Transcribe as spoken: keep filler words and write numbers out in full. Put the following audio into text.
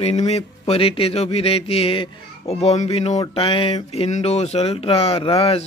इनमें वैरायटी जो भी रहती है वो बॉम्बिनो, time, Indus, ultra, राज।